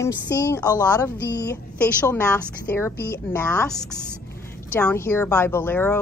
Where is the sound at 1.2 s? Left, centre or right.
Left.